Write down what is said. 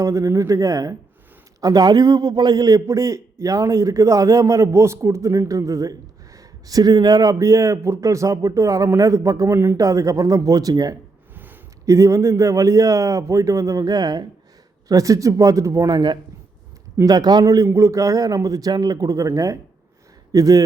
வந்து நின்றுட்டுங்க. அந்த அறிவிப்பு பலகையில் எப்படி யானை இருக்குதோ அதே மாதிரி போஸ் கொடுத்து நின்றுட்டு இருந்தது. சிறிது நேரம் அப்படியே பொருட்கள் சாப்பிட்டு ஒரு அரை மணி நேரத்துக்கு பக்கமாக நின்றுட்டு அதுக்கப்புறம் தான் போச்சுங்க. இது வந்து இந்த வழியாக போயிட்டு வந்தவங்க ரசித்து பார்த்துட்டு போனாங்க. இந்த காணொளி உங்களுக்காக நமது சேனலில் கொடுக்குறேங்க. இது.